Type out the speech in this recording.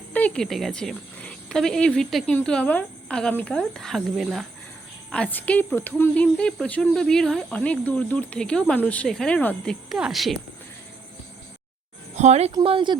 কেটে গেছে। তবে এই ভিড়টা কিন্তু আবার আগামীকাল থাকবে না। আজকেই প্রথম দিনটাই প্রচণ্ড ভিড় হয়, অনেক দূর দূর থেকেও মানুষ এখানে রথ দেখতে আসে। হরেক মাল যে।